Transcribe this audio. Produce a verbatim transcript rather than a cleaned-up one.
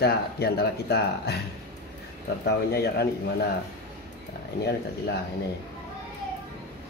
Di antara kita tertahunya ya kan gimana. Nah, ini kan udah jelas ini.